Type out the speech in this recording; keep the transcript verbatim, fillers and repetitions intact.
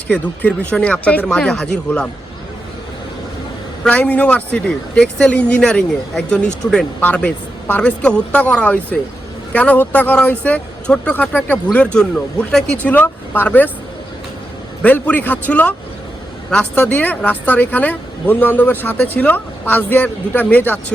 আজকে দুঃখের বিষয় নিয়ে আপনাদের মাঝে হাজির হলাম। Prime university textile ইঞ্জিনিয়ারিংয়ে একজন স্টুডেন্ট পারভেজ, পারভেজকে হত্যা করা হয়েছে। কেন হত্যা করা হয়েছে? ছোট্টখাট্ট একটা ভুলের জন্য। ভুলটা কি ছিল? পারভেজ ভেলপুরি খাচ্ছিল রাস্তা দিয়ে, রাস্তার এখানে বন্ধু বান্ধবের সাথে ছিল, পাশ দিয়ে দুটা মেয়ে যাচ্ছিল।